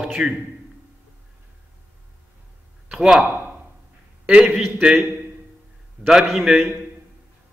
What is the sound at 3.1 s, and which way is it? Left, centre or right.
Speech, right.